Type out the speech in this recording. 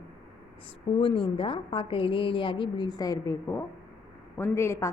ಸ್ಪೂನಿಂದ ಪಾಕ ಎಳೆ ಎಳೆಯಾಗಿ ಬೀಳ್ತಾ ಇರಬೇಕು. ಒಂದೇಳೆ ಪಾಕ.